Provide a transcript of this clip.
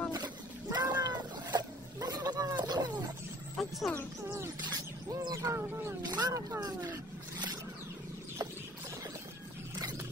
اچھا۔